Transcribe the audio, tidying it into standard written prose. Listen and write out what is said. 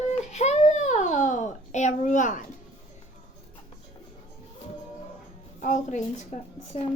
Hello, everyone. А українська це.